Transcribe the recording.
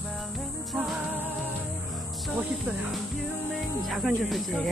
멋있어요. 작은 저수지예요.